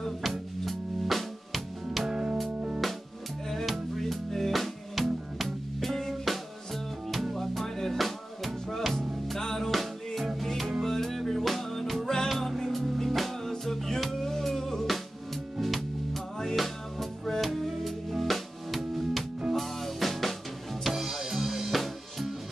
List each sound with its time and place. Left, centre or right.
0.0 s music: centre
2.0 s music: centre
3.6 s music: centre
20.8 s music: centre